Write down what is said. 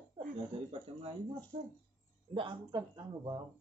Ya daripada mlayu apa? Enggak, aku kan anu, Bang.